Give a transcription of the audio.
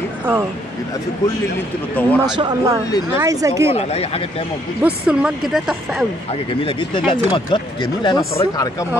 بيبقى في كل اللي انت بتدوري ما شاء الله. كل الناس بتدور عايزة أجيلك. على اي حاجة تلاقيها موجودة. بصوا المج ده تحفة قوي. حاجة جميلة جدا. لا في مجات جميلة، أنا اتفرجت على كام.